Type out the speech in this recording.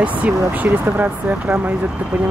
Красиво вообще реставрация храма идет, ты понимаешь.